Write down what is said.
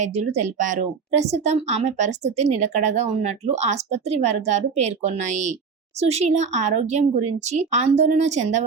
వైద్యులు తెలిపారు. ప్రస్తుతం ఆమె పరిస్థితి నిలకడగా ఉన్నట్లు ఆస్పత్రి వర్గాలు పేర్కొన్నాయి. సుశీల ఆరోగ్యం గురించి ఆందోళన చెందవద్దని.